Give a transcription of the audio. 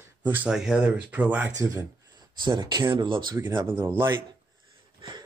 Looks like Heather is proactive and set a candle up so we can have a little light.